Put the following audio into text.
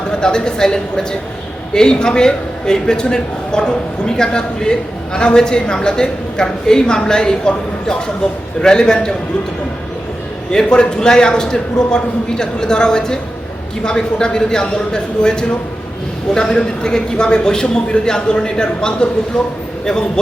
তাদেরকে সাইলেন্ট করেছে। এইভাবে এই পেছনের পটভূমিকাটা তুলে আনা হয়েছে এই মামলাতে, কারণ এই মামলায় এই পটভূমিটা অসম্ভব রেলেভেন্ট এবং গুরুত্বপূর্ণ। এরপরে জুলাই আগস্টের পুরো পটভূমিটা তুলে ধরা হয়েছে, কিভাবে কোটা বিরোধী আন্দোলনটা শুরু হয়েছিল, কোটা বিরোধী থেকে কিভাবে বৈষম্য বিরোধী আন্দোলনে এটা রূপান্তর ঘটলো এবং।